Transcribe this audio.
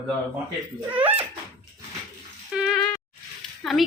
মাকে একটু দাও। আমি।